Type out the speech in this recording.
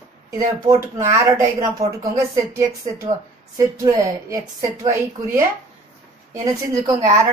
இதை போட்டுக்கணும். ஆரோ டயக்ராம் போட்டுக்கோங்க. Set X set X set ஒய்க்குரிய என்ன செஞ்சுக்கோங்க, ஆரோ.